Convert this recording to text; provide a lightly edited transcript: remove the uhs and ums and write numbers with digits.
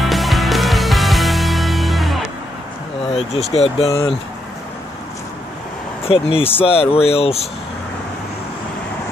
All right, just got done cutting these side rails.